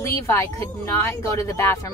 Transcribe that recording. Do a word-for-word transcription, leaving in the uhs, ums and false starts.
Levi could not go to the bathroom.